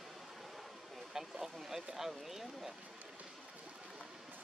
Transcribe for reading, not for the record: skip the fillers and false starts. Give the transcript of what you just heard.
សំខាន់ស្អុះអីទៅអាវងានេះ។